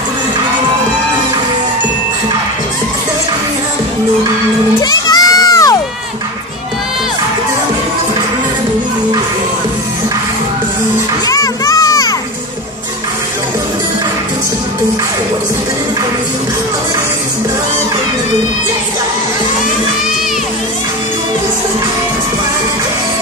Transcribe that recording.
Tino! Yeah, Matt!